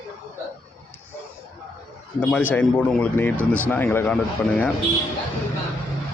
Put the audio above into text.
இந்த மாதிரி sign board உங்களுக்கு நீட் இருந்துச்சுன்னா எங்களை கான்டாக்ட் பண்ணுங்கள்.